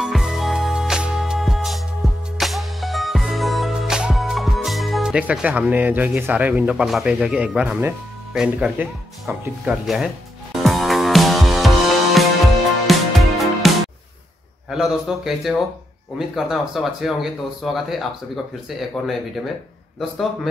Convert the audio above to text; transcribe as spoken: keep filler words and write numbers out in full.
देख सकते हैं हमने जो है कि सारे विंडो पल्ला पे जो है कि एक बार हमने पेंट करके कंप्लीट कर लिया है। हेलो दोस्तों, कैसे हो? उम्मीद करता हूँ आप सब अच्छे होंगे। तो स्वागत है आप सभी को फिर से एक और नए वीडियो में। दोस्तों मैं।